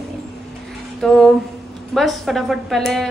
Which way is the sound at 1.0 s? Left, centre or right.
Centre.